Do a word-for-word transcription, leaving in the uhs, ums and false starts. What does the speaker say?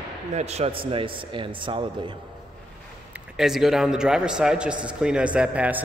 And that shuts nice and solidly. As you go down the driver's side, just as clean as that passenger.